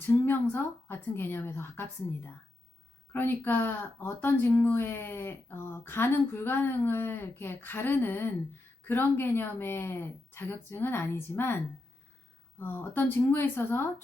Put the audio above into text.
증명서 같은 개념에 더 가깝습니다. 그러니까 어떤 직무에 가능 불가능을 이렇게 가르는 그런 개념의 자격증은 아니지만 어떤 직무에 있어서.